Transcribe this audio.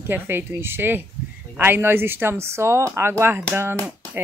Que é feito o enxerto. Aí nós estamos só aguardando.